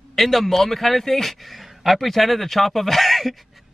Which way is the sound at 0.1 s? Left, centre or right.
Centre.